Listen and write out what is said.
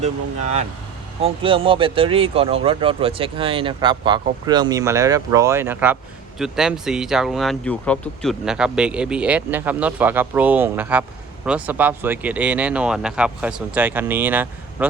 เดิมโรงงาน ห้องเครื่องหม้อแบตเตอรี่ก่อนออกรถเราตรวจเช็คให้นะครับ ฝาครอบเครื่องมีมาแล้วเรียบร้อยนะครับ จุดแต้มสีจากโรงงานอยู่ครบทุกจุดนะครับ เบรก ABS นะครับน็อตฝากระโปรงนะครับ รถสภาพสวยเกรด A แน่นอนนะครับ ใครสนใจคันนี้นะรถ